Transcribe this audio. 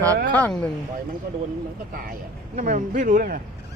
ขาดข้างหนึ่ง ปล่อยมันก็โดนมันก็ตายอ่ะ ทำไมพี่รู้ได้ไง?